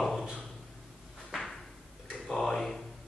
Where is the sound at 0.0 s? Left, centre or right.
Centre.